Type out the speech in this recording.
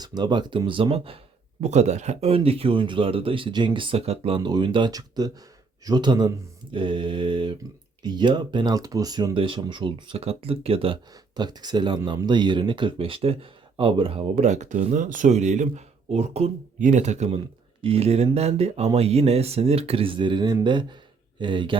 Kısmına baktığımız zaman bu kadar. Öndeki oyuncularda da işte Cengiz sakatlandı, oyundan çıktı. Jota'nın ya penaltı pozisyonunda yaşamış olduğu sakatlık ya da taktiksel anlamda yerini 45'te Abraham'a bıraktığını söyleyelim. Orkun yine takımın iyilerindendi ama yine sinir krizlerinin de.